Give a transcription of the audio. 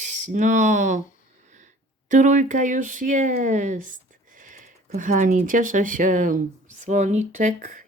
No, trójka już jest. Kochani, cieszę się. Słoniczek.